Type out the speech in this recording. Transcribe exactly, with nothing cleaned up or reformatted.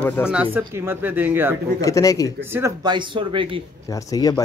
मुनासिब कीमत पे देंगे आपको। कितने की? सिर्फ बाईस सौ रुपए की। यार सही है।